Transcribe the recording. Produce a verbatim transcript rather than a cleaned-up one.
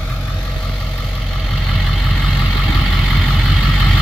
(no speech)